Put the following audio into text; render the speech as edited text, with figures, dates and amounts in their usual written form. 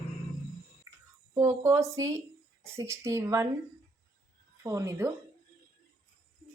Poco C61 phone ಇದು.